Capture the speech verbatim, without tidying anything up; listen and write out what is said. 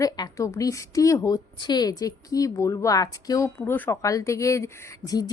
এত বৃষ্টি হচ্ছে যে কি বলবো, আজকেও পুরো সকাল থেকে ঝিঝি।